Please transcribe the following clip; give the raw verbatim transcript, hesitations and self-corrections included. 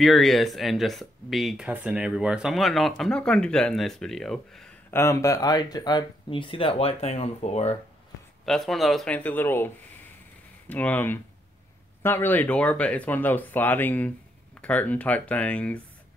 Furious and just be cussing everywhere. So I'm gonna not, I'm not gonna do that in this video. Um, but I, I, you see that white thing on the floor? That's one of those fancy little, um, not really a door, but it's one of those sliding curtain type things.